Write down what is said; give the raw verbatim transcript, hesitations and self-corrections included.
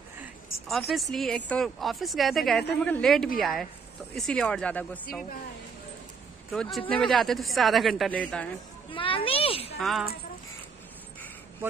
Obviously एक तो office गए थे गए थे मगर लेट भी आए, तो इसीलिए और ज़्यादा गुस्सा हूँ। रोज जितने बजे आते थे उससे आधा घंटा लेट आए। मामी। हाँ।